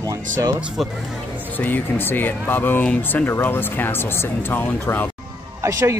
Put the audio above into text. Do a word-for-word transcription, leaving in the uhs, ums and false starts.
One. So let's flip so you can see it. Ba-boom, Cinderella's castle sitting tall and proud. I show you.